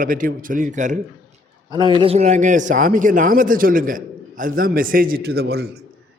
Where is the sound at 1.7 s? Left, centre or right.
Centre.